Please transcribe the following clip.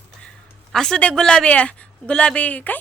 असू दे. गुलाबी गुलाबी काय?